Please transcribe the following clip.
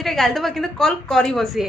ଗାଳି ଦେବ, କିନ୍ତୁ କଲ୍ କରିବ ସିଏ।